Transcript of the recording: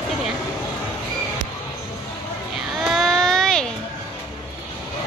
Chứ kìa. Mẹ ơi.